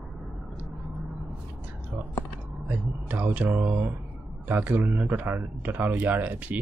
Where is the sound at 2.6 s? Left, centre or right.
Right.